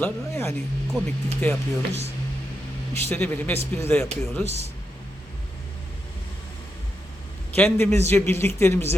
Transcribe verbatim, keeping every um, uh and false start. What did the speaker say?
Yani komiklik de yapıyoruz. İşte ne bileyim, espri de yapıyoruz. Kendimizce bildiklerimizi.